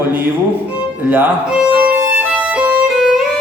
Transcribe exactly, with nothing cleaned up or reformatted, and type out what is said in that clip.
Ліву, ля.